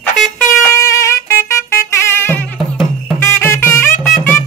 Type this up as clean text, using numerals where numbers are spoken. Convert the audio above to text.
(no speech)